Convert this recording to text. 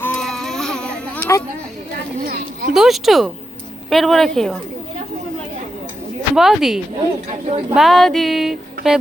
দুষ্টু, পেট ভরে খেও। বৌদি, বৌদি।